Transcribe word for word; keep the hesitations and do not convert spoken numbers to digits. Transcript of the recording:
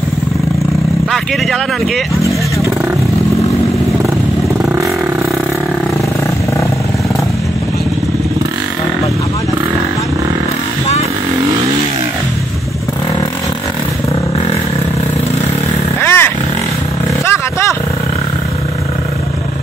Tah Ki di jalanan Ki. Aman, aman, aman. Eh, sok atuh.